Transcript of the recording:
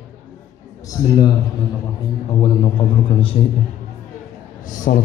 بسم الله الرحمن الرحيم. أولا وقبل كل شيء الصلاة.